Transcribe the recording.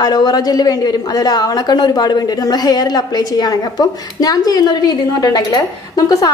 Aloe vera gel വേണ്ടി വരും, അതുപോലെ ആവണക്കെണ്ണ ഒരുപാട് വേണ്ടി വരും നമ്മൾ ഹെയറിൽ അപ്ലൈ ചെയ്യുകയാണെങ്കിൽ. അപ്പോൾ ഞാൻ ചെയ്യുന്ന ഒരു രീതി എന്ന് പറഞ്ഞിട്ടുണ്ടെങ്കിൽ നമുക്ക്